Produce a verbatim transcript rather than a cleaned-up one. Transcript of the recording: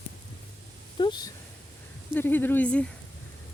Тож, дорогі друзі,